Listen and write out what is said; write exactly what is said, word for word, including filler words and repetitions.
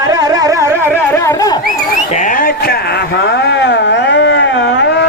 రా రా రా రా రా రా రా కేక, ఆహా.